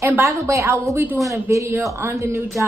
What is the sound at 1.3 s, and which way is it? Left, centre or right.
Speech, right.